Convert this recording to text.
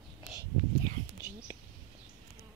Yeah, Jeep.